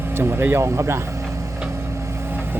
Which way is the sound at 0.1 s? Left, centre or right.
Right.